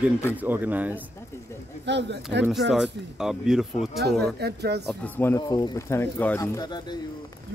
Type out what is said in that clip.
Getting things organized. I'm going to start our beautiful tour of this wonderful botanic garden.